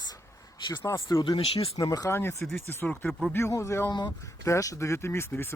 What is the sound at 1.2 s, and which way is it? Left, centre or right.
Speech, left.